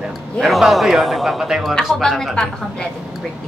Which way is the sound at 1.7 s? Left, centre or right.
Centre.